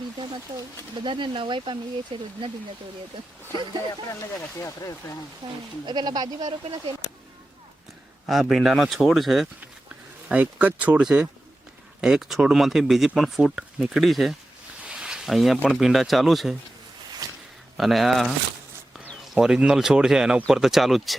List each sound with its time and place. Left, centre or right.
0.9 s speech: right
4.5 s speech: left
5.4 s speech: right
5.8 s speech: right
8.3 s speech: centre
10.2 s speech: centre
14.8 s a sound: centre
15.7 s speech: centre
17.2 s a sound: right
17.7 s speech: centre